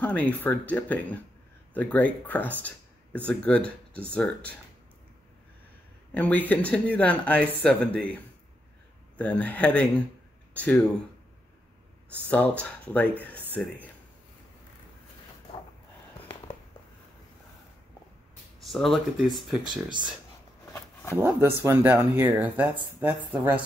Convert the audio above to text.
Honey for dipping the grape crust is a good dessert. And we continued on I-70, then heading to Salt Lake City. So look at these pictures. I love this one down here. That's the restaurant.